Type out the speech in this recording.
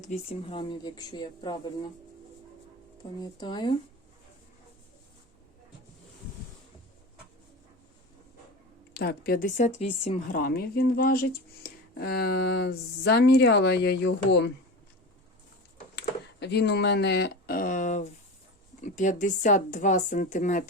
8 грамів, якщо я правильно пам'ятаю. Так, 58 грамів він важить. Заміряла я його, він у мене 52 см.